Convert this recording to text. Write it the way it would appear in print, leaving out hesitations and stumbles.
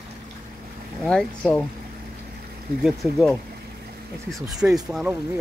All right, so we good to go. I see some strays flying over me.